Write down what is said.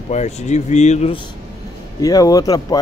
Parte de vidros e a outra parte.